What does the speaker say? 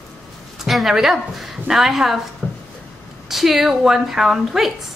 And there we go. Now I have 2 1-pound weights.